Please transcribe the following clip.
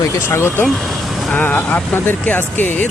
সবাইকে স্বাগতম। আপনাদেরকে আজকে